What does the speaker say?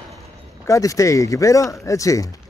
Κάτι φταίει εκεί πέρα, έτσι.